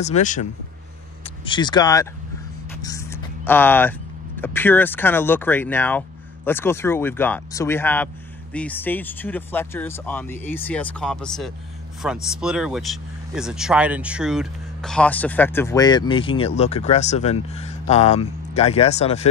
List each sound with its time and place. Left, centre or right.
0.0 s speech: centre
2.8 s vehicle: centre
4.4 s speech: centre